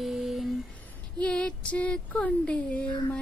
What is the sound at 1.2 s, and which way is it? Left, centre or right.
Female singing, centre.